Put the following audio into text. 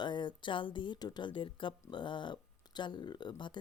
চাল দিয়ে total 1.5 cup চাল ভাতের।